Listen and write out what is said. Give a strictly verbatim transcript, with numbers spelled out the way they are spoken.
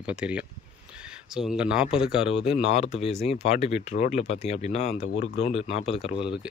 தெரியும். ஸோ இங்கே நாற்பதுக்கு அறுபது north facing forty feet ரோட்டில் பார்த்தீங்க அப்படின்னா அந்த ஒரு கிரவுண்டு நாற்பதுக்கு அறுபது இருக்குது.